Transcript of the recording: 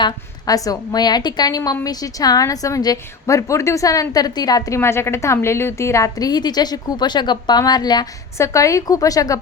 असो, मग या ठिकाणी मम्मीशी छान असं म्हणजे भरपूर दिवसानंतर ती रात्री माझ्याकडे थांबलेली होती. रात्रीही तिच्याशी खूप अशा गप्पा मारल्या, सकाळीही खूप अशा गप्पा.